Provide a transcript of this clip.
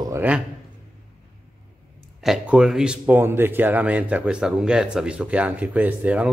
Corrisponde chiaramente a questa lunghezza, visto che anche queste erano